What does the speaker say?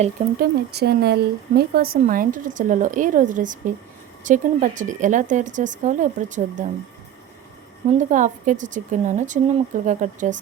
Welcome to my channel. మీకోసం మా ఇంటి రుచులలో ఈరోజు రెసిపీ చికెన్ పచ్చడి ఎలా తయారు చేసుకోవాలో ఇప్పుడు చూద్దాం. ముందుగా half KG chicken చిన్న ముక్కలుగా కట్.